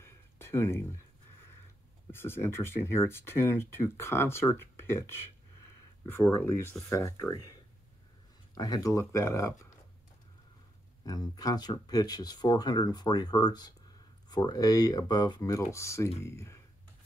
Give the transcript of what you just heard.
Tuning. This is interesting here. It's tuned to concert pitch before it leaves the factory. I had to look that up. And concert pitch is 440 hertz for A above middle C.